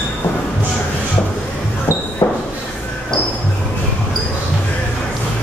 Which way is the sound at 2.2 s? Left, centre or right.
Left.